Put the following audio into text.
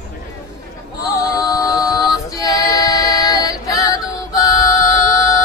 Постелька дуба.